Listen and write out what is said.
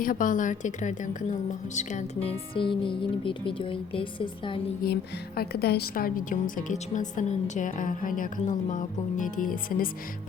Merhabalar, tekrardan kanalıma hoş geldiniz. Yine yeni bir video ile sizlerleyim. Arkadaşlar, videomuza geçmezden önce eğer hala kanalıma abone değilseniz